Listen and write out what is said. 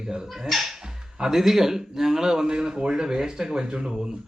അതിഥികൾ ഞങ്ങൾ വന്നിരിക്കുന്ന കോഴിയുടെ വേസ്റ്റൊക്കെ വലിച്ചുകൊണ്ട് പോകുന്നു.